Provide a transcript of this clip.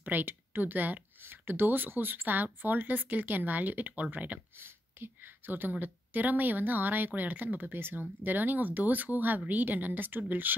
Bright to those whose faultless skill can value it aright. Okay, so ஒருத்தவங்களோட திறமையை வந்து ஆராயக்கூடிய இடத்துல நம்ம போய் பேசணும். The learning of those who have read and understood will.